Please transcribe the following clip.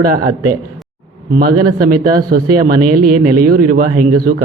ಅತ್ತೆ. ಮಗನ ಸಮೇತ ಸೊಸೆಯ ಮನೆಯಲ್ಲಿಯೇ ನೆಲೆಯೂರಿರುವ ಹೆಂಗಸು.